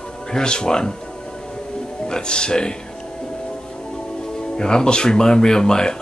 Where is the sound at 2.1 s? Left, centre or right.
Left.